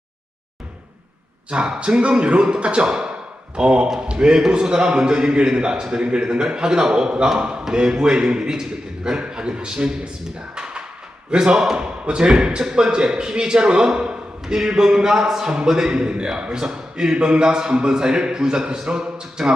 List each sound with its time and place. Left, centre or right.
1.5 s a man's voice: right
10.5 s a sound: centre
11.3 s a man's voice: right